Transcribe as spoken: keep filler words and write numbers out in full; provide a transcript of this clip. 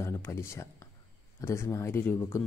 പലിശ. അതേസമയം ആയിരം രൂപക്ക്.